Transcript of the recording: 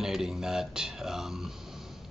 That.